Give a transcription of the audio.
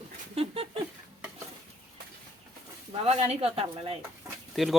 ବାবা গানি কথা লাই। তেল।